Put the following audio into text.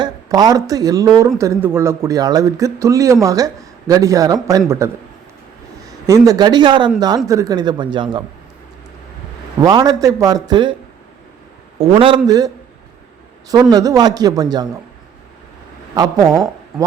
பார்த்து எல்லோரும் தெரிந்து கொள்ளக்கூடிய அளவிற்கு துல்லியமாக கடிகாரம் பயன்பட்டது. இந்த கடிகாரம்தான் திருக்கணித பஞ்சாங்கம். வானத்தை பார்த்து உணர்ந்து சொன்னது வாக்கிய பஞ்சாங்கம். அப்போ